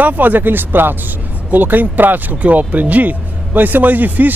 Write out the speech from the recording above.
A fazer aqueles pratos, colocar em prática o que eu aprendi, vai ser mais difícil.